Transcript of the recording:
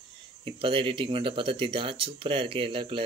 இப்போ தான் எடிட்டிங் பண்ணிட்டு பார்த்தா தெரியுதா, சூப்பராக இருக்குது எல்லோ கலர்.